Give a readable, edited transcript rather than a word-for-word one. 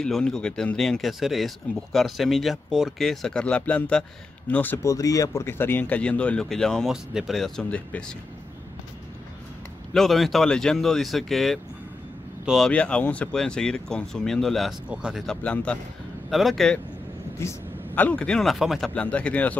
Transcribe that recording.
Lo único que tendrían que hacer es buscar semillas, porque sacar la planta no se podría, porque estarían cayendo en lo que llamamos depredación de especie. Luego también estaba leyendo, dice que todavía aún se pueden seguir consumiendo las hojas de esta planta. La verdad que algo que tiene una fama esta planta es que tiene las